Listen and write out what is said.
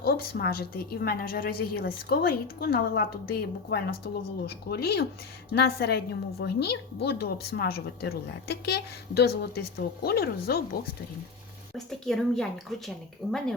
Обсмажити. І в мене вже розігрілась сковорідку, налила туди буквально столову ложку олію. На середньому вогні буду обсмажувати рулетики до золотистого кольору з обох сторін. Ось такі рум'яні крученики у мене.